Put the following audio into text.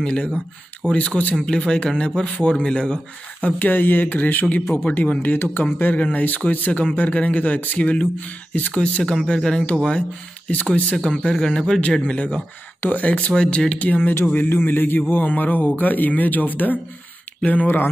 मिलेगा और इसको सिंप्लीफाई करने पर 4 मिलेगा। अब क्या है, ये एक रेशो की प्रॉपर्टी बन रही है, तो कंपेयर करना है, इसको इससे कंपेयर करेंगे तो एक्स की वैल्यू, इसको इससे कंपेयर करेंगे तो वाई, इसको इससे कंपेयर करने पर जेड मिलेगा। तो x Y Z की हमें जो वैल्यू मिलेगी वो हमारा होगा image of the plane और।